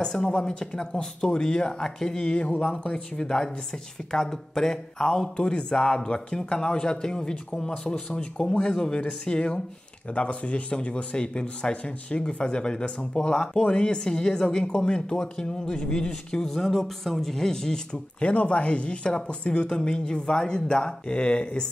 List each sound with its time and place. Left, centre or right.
0.0 s speech: left
8.1 s speech: left
18.2 s speech: left